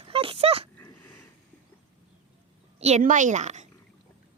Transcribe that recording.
ฮัสซะ เย็นบ่อีหล่ะ